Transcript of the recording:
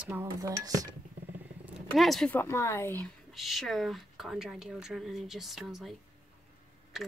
Smell of this. Next we've got my Sure Cotton Dry deodorant, and it just smells like.